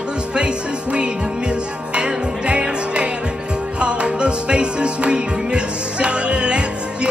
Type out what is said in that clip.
Those faces we've missed and danced and all those faces we've missed. So let's get